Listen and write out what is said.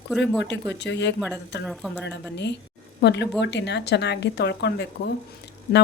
ಕುರಿ ಬೋಟಿ ಗೊಜ್ಜು ಹೇಗೆ ಮಾಡೋದಂತ ನೋಡ್ಕೊಂಬರೋಣ ಬನ್ನಿ. ಮೊದಲು ಬೋಟಿನ ಚೆನ್ನಾಗಿ ತೊಳ್ಕೊಳ್ಬೇಕು. ನಾವು.